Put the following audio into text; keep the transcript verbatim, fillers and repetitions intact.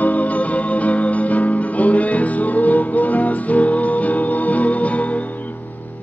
Por eso, corazón.